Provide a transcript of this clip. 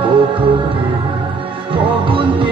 无可能，予阮。